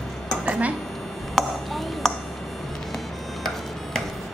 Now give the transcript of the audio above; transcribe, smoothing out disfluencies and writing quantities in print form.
ได้ไหม ได้อยู่